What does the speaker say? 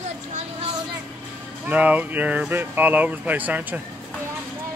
No, you're a bit all over the place, aren't you? Yeah.